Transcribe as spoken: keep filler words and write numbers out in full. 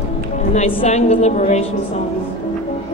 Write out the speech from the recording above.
And I sang the liberation songs.